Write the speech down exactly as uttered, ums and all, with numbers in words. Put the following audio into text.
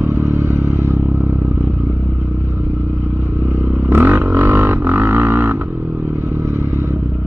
(no speech)